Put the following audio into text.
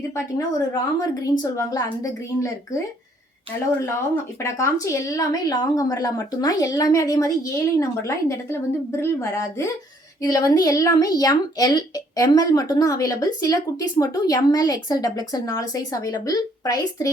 இது பார்த்தீங்கன்னா ஒரு ராமர் க்ரீன் சொல்லுவாங்களா, அந்த க்ரீனில் இருக்குது. நல்ல ஒரு லாங். இப்போ நான் காமிச்ச எல்லாமே லாங் அம்பர்லா மட்டும்தான். எல்லாமே அதே மாதிரி ஏ லைன் அம்பர்லா. இந்த இடத்துல வந்து பிரில் வராது. இதில் வந்து எல்லாமே எம்எல் மட்டும்தான் அவைலபிள். சில குர்த்திஸ் மட்டும் ML, XL, XXL நாலு size available. Price 3.